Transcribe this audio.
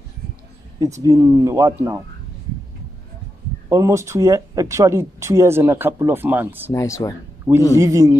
It's been what now? Almost 2 years, actually 2 years and a couple of months. Nice one. We're living.